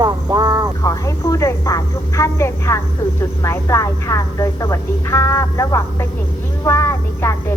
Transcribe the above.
ได้ ขอให้ผู้โดยสารทุกท่านเดินทางสู่จุดหมายปลายทางโดยสวัสดิภาพ และหวังเป็นอย่างยิ่งว่าในการเดิน